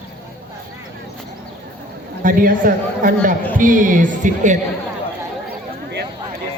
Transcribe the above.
อดิศักดิ์อันดับที่ 11